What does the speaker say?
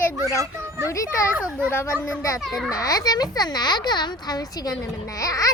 놀이터에서 놀아봤는데 어땠나요? 재밌었나요? 그럼 다음 시간에 만나요.